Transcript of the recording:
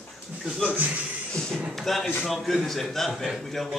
Because look, that is not good, is it? That bit, we don't want.